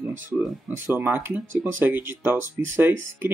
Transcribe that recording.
na sua máquina. Você consegue editar os pincéis, criar.